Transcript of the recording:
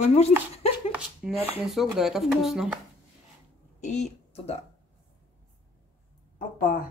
Можно? Мятный сок, да, это вкусно. Да. И туда. Опа.